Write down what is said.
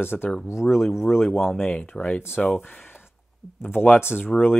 Is that they're really, really well made, right? So the Veletz is really